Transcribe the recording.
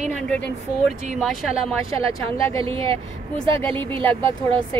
904 जी, माशाल्लाह माशाल्लाह। चांगला गली है, कूजा गली भी लगभग थोड़ा उससे।